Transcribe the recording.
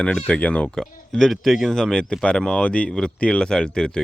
തന്നെ എടുത്ത് വയ്ക്കാൻ നോക്കുക. ഇത് എടുത്തു വയ്ക്കുന്ന സമയത്ത് പരമാവധി വൃത്തിയുള്ള സ്ഥലത്ത് എടുത്ത്.